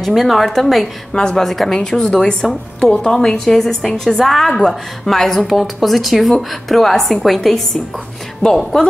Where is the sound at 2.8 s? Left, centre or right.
Left.